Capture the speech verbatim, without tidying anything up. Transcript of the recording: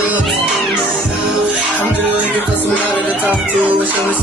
I'm just looking for somebody to talk to and show me.